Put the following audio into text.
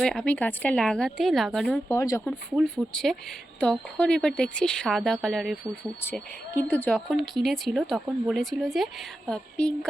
আমি গাছটা লাগানোর পর যখন ফুল ফুটছে তখন এবার দেখছি সাদা কালারের ফুল ফুটছে, কিন্তু যখন কিনেছিল তখন বলেছিল যে পিঙ্ক।